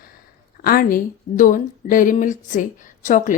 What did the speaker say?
आणि 2 dairy मिल्कचे chocolate.